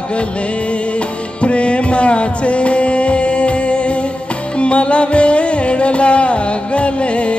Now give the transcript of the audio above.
लागले प्रेमाचे, मला वेड लागले.